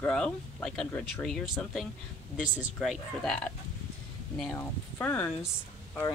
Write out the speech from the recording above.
Grow, like under a tree or something, this is great for that. Now, ferns are